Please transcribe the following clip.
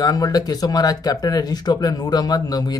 Mulder, Keshav Maharaj captain है, Reece Topley, Noor Ahmad,